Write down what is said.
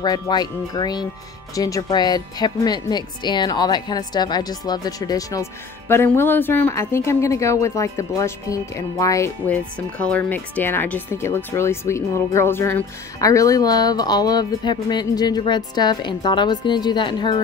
Red, white, and green gingerbread, peppermint mixed in, all that kind of stuff. I just love the traditionals. But in Willow's room, I think I'm going to go with like the blush pink and white with some color mixed in. I just think it looks really sweet in the little girl's room. I really love all of the peppermint and gingerbread stuff and thought I was going to do that in her room.